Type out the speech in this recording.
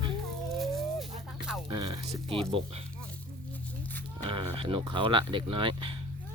สกีบก สนุกเขาละเด็กน้อย